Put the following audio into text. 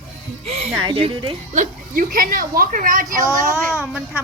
ไหนเดี๋ยวดูดิ Look, you can walk around here อ๋อ a little bit. มันทำ